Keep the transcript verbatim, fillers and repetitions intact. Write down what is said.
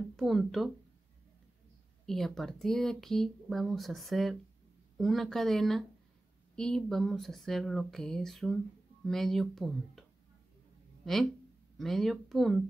Punto, y a partir de aquí vamos a hacer una cadena y vamos a hacer lo que es un medio punto, ¿eh? Medio punto.